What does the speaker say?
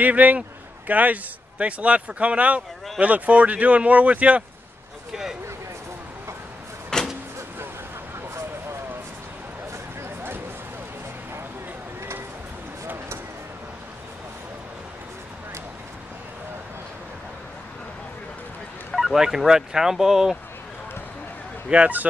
Evening. Guys, thanks a lot for coming out. We look forward to doing more with you. Okay. Black and red combo. We got some.